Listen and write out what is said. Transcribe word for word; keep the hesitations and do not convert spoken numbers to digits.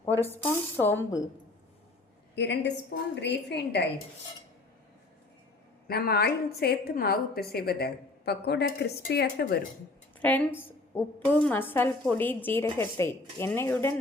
ஒரு ஸ்பூன் சோம்பு, இரண்டு spoon refined oil. நம்ம ஆயில் சேர்த்து மாவு பிசைவதால் பக்கோடா கிறிஸ்பியாக வரும். ஃப்ரெண்ட்ஸ், உப்பு, மசால் பொடி, ஜீரகத்தை எண்ணெயுடன்.